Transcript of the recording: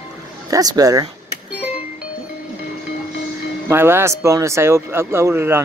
That's better. My last bonus I uploaded on